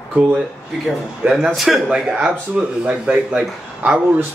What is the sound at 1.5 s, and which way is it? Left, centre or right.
Speech, centre.